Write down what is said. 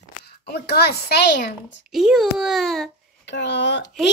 Oh my god, sand. Ew. Girl. Hey.